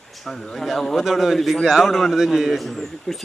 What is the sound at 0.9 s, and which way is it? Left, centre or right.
Speech, centre.